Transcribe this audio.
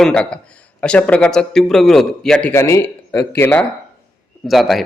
टाका, अशा प्रकारचा तीव्र विरोध या ठिकाणी केला जात आहे.